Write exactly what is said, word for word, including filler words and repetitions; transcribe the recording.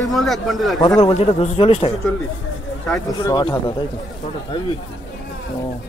কত করে বলছে এটা? দুশো চল্লিশ টাকা। ষাট হাতা, তাই তো? ও।